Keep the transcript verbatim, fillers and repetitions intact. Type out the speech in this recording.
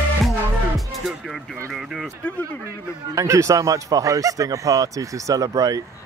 Thank you so much for hosting a party to celebrate.